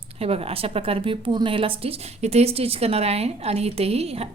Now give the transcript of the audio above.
हे बघा, अशा प्रकारे मी पूर्ण ह्याला स्टिच इथेही स्टिच करणार आहे आणि इथेही.